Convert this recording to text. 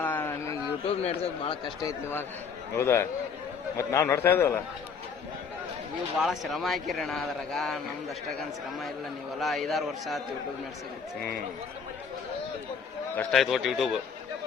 ನನಗೆ ಯೂಟ್ಯೂಬ್ ನಡ್ಸೋದು ಭಾಳ ಕಷ್ಟ ಐತಿ ಇವಾಗ. ಹೌದಾ? ಮತ್ತೆ ನಾವು ನಡ್ತಾ ಇದ್ದೇವಲ್ಲ. ನೀವು ಭಾಳ ಶ್ರಮ ಹಾಕಿರಣ್ಣ ಅದ್ರಾಗ, ನಮ್ದು ಅಷ್ಟಾಗನ್ ಶ್ರಮ ಇಲ್ಲ. ನೀವೆಲ್ಲ 5-6 ವರ್ಷ ಆತು ಯೂಟ್ಯೂಬ್ ನಡ್ಸಕತ್ತಿ. ಕಷ್ಟ ಆಯ್ತು ಒಟ್ಟು ಯೂಟ್ಯೂಬ್.